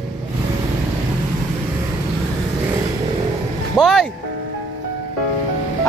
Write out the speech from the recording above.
Boy!